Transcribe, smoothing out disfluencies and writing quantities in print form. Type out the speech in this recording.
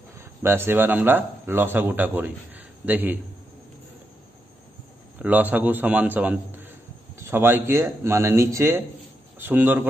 ব্যাস, এবার আমরা লসাগুটা করি। দেখি লসাগু সমান সমান সবাইকে মানে নিচে সুন্দর।